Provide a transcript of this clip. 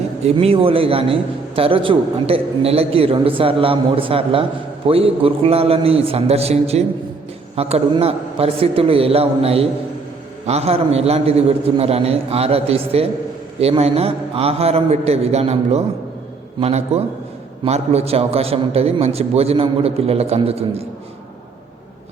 ఎంఈఓలే కానీ తరచూ అంటే నెలకి 2 సార్లు 3 సార్లు పోయి గురుకులాలని సందర్శించి అక్కడున్న పరిస్థితులు ఎలా ఉన్నాయి, ఆహారం ఎలాంటిది పెడుతున్నారని ఆరా తీస్తే ఏమైనా ఆహారం పెట్టే విధానంలో మనకు మార్పులు వచ్చే అవకాశం ఉంటుంది. మంచి భోజనం కూడా పిల్లలకు అందుతుంది.